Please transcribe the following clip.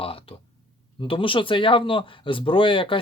Ну, тому що це явно зброя якась.